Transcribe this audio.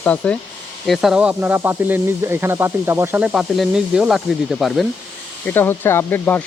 আছে। এছাড়াও আপনারা পাতিলের নিচ, এখানে পাতিলটা বসালে পাতিলের নিচ দিয়েও লাকড়ি দিতে পারবেন। এটা হচ্ছে আপডেট ভার্সন।